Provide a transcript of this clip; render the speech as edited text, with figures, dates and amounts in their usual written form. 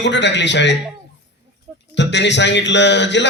कुठं टाकली शाळेत? तर त्यांनी सांगितलं जिल्हा.